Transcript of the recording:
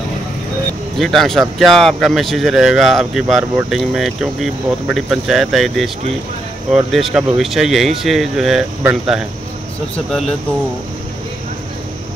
जी टांग साहब, क्या आपका मैसेज रहेगा आपकी बार वोटिंग में, क्योंकि बहुत बड़ी पंचायत है देश की और देश का भविष्य यहीं से जो है बनता है। सबसे पहले तो।